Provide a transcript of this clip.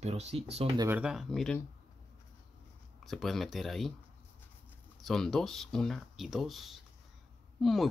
Pero sí son de verdad, miren. Se pueden meter ahí. Son dos, una y dos. Muy